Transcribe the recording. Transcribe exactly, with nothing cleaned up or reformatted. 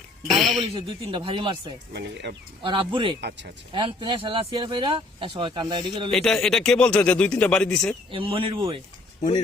বাংলা বলিছে দুই তিনটা ভারী মারছে। মানে আর আব্বুরে। আচ্ছা আচ্ছা। এখন তিনি শালা সিয়ার পাইরা সবাই কান্দা এডি করে। এটা এটা কে বলছে যে দুই তিনটা বাড়ি দিছে? মনির বই।